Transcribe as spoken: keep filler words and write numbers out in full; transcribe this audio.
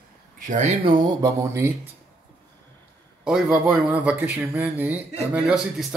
כשהיינו במונית, אוי ואבוי, הוא היה מבקש ממני, אומר לי, יוסי, תסתכל.